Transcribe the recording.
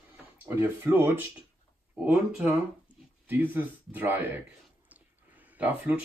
Und ihr flutscht unter dieses Dreieck. Da flutscht.